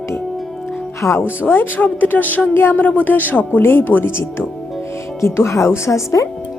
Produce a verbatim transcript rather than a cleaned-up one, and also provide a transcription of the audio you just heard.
Housewife শব্দটার সঙ্গে আমরা বোধহয় সকলেই পরিচিত, কিন্তু হাউস হাজব্যান্ড?